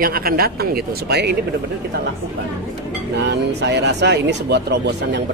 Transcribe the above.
Yang akan datang gitu, supaya ini benar-benar kita lakukan. Dan saya rasa ini sebuah terobosan yang